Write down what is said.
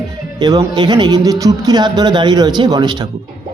এবং এখানে কিন্তু চুটকির হাত ধরে দাঁড়িয়ে রয়েছে গণেশ ঠাকুর।